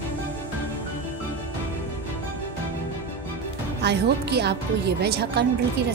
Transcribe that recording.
I hope कि आपको ये वेज हक्का नूडल की